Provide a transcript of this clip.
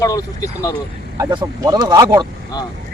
గొడవలు సృష్టిస్తున్నారు. అది అసలు గొడవ రాకూడదు.